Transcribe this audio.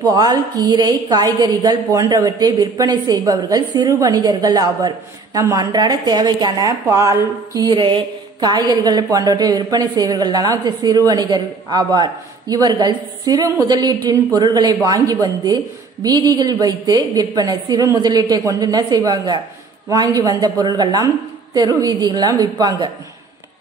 பால், கீரை, காய்கறிகள் போன்றவற்றை விற்பனை செய்பவர்கள் சிறு வணிகர்கள் ஆவர். நம் அன்றாட தேவைக்கான பால், கீரை, காய்கறிகள் போன்றவற்றை விற்பனை செய்பவர்கள் சிறு வணிகர் ஆவார். இவர்கள் சிறு முதலீட்டின் பொருள்களை வாங்கி வந்து வீதிகளில் வைத்து விற்பனை. சிறு முதலீட்டை கொண்டு என்ன செய்வாங்க? வாங்கி வந்த பொருள்கள்லாம் தெரு வீதிகளெல்லாம் விற்பாங்க.